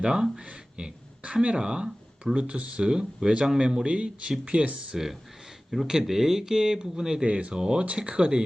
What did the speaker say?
예, 카메라, 블루투스, 외장 메모리, GPS 이렇게 4개의 부분에 대해서 체크가 되어.